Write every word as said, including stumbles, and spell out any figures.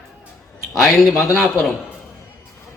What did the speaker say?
ఆయనది మదనాపురం.